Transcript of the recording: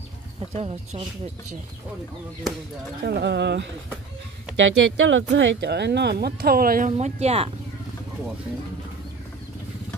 Cho là cho được chị. Cho là chả chị cho là chơi cho nó mất thâu là mất cha.